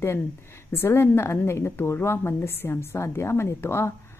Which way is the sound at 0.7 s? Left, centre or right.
Left.